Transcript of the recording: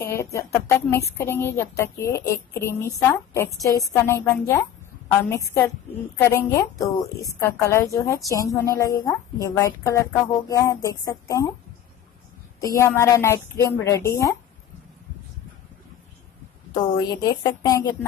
तब तक मिक्स करेंगे जब तक ये एक क्रीमी सा टेक्सचर इसका नहीं बन जाए। और मिक्स करेंगे तो इसका कलर जो है चेंज होने लगेगा। ये वाइट कलर का हो गया है, देख सकते हैं। तो ये हमारा night cream ready है। तो ये देख सकते हैं कितना।